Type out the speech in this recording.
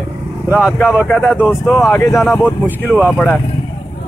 रात का वक्त है दोस्तों, आगे जाना बहुत मुश्किल हुआ पड़ा है।